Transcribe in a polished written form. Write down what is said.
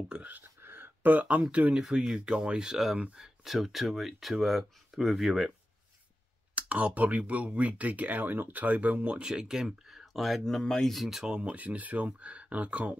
August. But I'm doing it for you guys to review it. I probably will redig it out in October and watch it again. I had an amazing time watching this film, and I can't